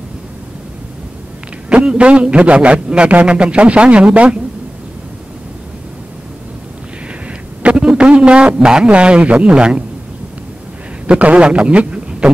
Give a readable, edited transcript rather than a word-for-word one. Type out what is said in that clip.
Tính tướng, thì đọc lại là trang 566 nha quý bác. Tính tướng nó bản lai rỗng lặng. Cái câu quan trọng nhất trong.